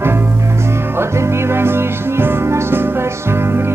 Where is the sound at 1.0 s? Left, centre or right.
Right.